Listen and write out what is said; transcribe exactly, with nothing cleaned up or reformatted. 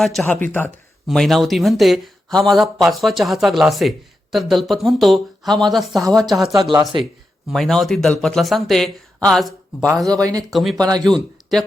चहा पितात. मैनावती म्हणते, हा माझा पाचवा चहाचा ग्लास आहे. तर दलपत म्हणतो, हा माझा सहावा चहाचा ग्लास आहे. मैनावती दलपतला सांगते, आज बाळजाबाईने कमीपणा घेऊन त्या.